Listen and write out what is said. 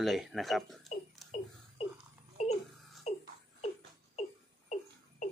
เลยนะครับ